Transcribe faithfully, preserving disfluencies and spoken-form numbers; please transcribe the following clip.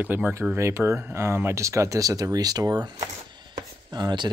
Mercury Vapor. Um, I just got this at the Restore uh, today.